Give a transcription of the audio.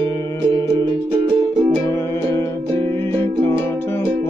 Where he contemplates.